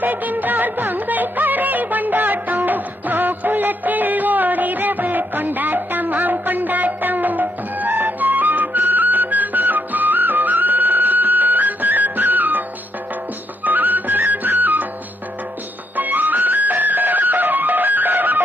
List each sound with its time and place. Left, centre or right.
0.0 s music: right
13.7 s music: right
16.0 s music: right